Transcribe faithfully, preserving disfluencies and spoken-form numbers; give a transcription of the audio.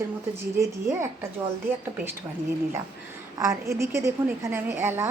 মতো জিরে দিয়ে একটা জল দিয়ে একটা পেস্ট বানিয়ে নিলাম। আর এদিকে দেখুন, এখানে আমি এলাচ।